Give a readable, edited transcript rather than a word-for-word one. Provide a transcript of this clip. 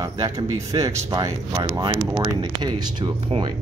That can be fixed by line boring the case to a point.